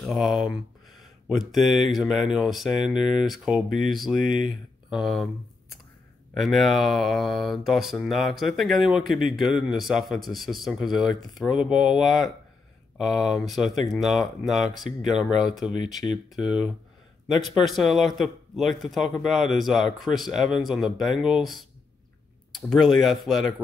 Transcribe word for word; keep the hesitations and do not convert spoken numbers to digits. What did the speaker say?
Um, with Diggs, Emmanuel Sanders, Cole Beasley, um, and now uh, Dawson Knox. I think anyone could be good in this offensive system because they like to throw the ball a lot. Um, so I think Knox, you can get him relatively cheap too. Next person I like to like to talk about is uh, Chris Evans on the Bengals. Really athletic.